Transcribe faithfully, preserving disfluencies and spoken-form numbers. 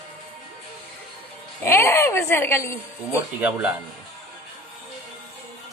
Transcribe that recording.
Eh, besar kali. Umur tiga bulan.